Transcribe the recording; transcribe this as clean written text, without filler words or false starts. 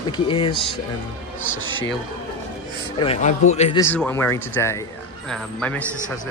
Mickey ears and Sasheel. Anyway, I bought this. This is what I'm wearing today. My missus has